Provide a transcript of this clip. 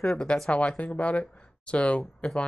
But that's how I think about it. So if I